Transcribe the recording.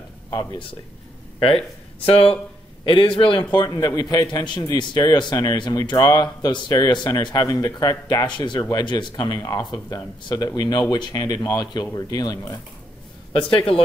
Obviously, right? So it is really important that we pay attention to these stereocenters and we draw those stereocenters having the correct dashes or wedges coming off of them so that we know which handed molecule we're dealing with. Let's take a look.